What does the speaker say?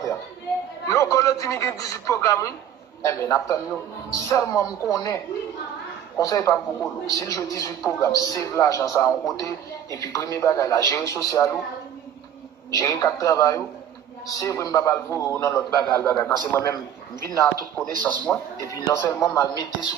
Non, Kolo di mi gen 18 pwogram wi. Enben, n ap tann yo. Sèlman m konnen, konsèy pa m pou Kolo, si l jwe 18 pwogram, save lajan sa yon kote, epi premye bagay la, jere sosyal ou, jere kat travay ou. Se vre m pa pral voye w nan lòt bagay al bagay, paske mwen menm, m vin la a tout konesans mwen, epi non sèlman m al mete sou.